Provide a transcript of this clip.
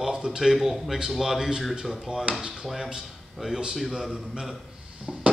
Off the table, makes it a lot easier to apply these clamps. You'll see that in a minute.